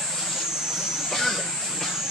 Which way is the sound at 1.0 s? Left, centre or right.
Centre.